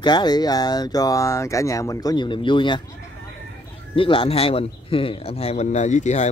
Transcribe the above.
Cá để cho cả nhà mình có nhiều niềm vui nha. Nhất là anh hai mình. Anh hai mình với chị hai.